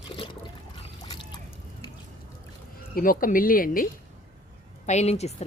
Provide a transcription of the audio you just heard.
ఈ మొక్క మిల్లి అండి, పైనుంచి ఇస్తున్నాను.